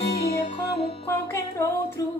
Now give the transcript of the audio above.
Dia como qualquer outro.